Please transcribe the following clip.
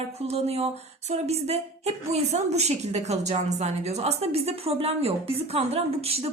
Kullanıyor. Sonra biz de hep bu insanın bu şekilde kalacağını zannediyoruz. Aslında bizde problem yok. Bizi kandıran bu kişide.